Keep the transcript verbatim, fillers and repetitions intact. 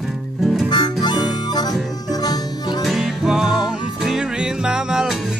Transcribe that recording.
Keep on steering, mama.